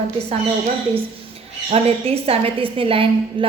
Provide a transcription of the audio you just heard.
29 સામે 29 અને 30 સામે 30ની લાઈન.